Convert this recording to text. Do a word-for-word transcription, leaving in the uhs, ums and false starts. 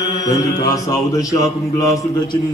Pentru ca să audă și acum glasul rugăciunii.